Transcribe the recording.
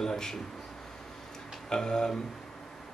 Isolation.